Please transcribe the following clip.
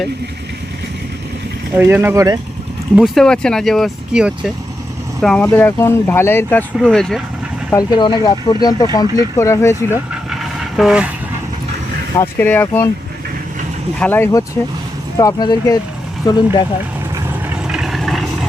ওই জন্য করে বুঝতে পারছে না যে ও কী হচ্ছে। তো আমাদের এখন ঢালাইয়ের কাজ শুরু হয়েছে। কালকের অনেক রাত পর্যন্ত কমপ্লিট করা হয়েছিল, তো আজকের এখন ঢালাই হচ্ছে। তো আপনাদেরকে চলুন দেখাই।